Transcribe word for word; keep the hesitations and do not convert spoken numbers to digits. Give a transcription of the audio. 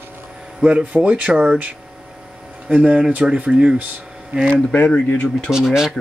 Let it fully charge, and then it's ready for use. And the battery gauge will be totally accurate.